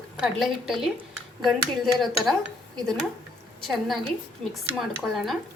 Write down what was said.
ಕಡಲೆ ಹಿಟ್ಟಲ್ಲಿ ಗಂಟು ಇಲ್ಲದೆ ಇರೋ ಥರ ಇದನ್ನು ಚೆನ್ನಾಗಿ ಮಿಕ್ಸ್ ಮಾಡ್ಕೊಳ್ಳೋಣ.